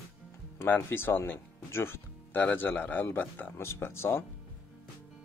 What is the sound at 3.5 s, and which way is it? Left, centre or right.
Speech, left.